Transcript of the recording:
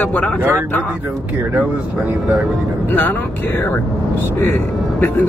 What I dropped off. I really don't care. That was funny, but I really don't care. No, I don't care. Shit.